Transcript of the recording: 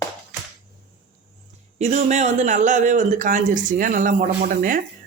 இதுவுமே வந்து நல்லாவே வந்து காஞ்சிருச்சுங்க, நல்லா மொட மொடன்னு.